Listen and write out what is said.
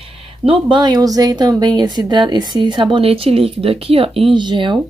No banho, usei também esse sabonete líquido aqui, ó, em gel.